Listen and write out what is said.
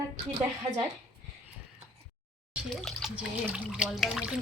কি দেখা যায় যে বলবার মতন।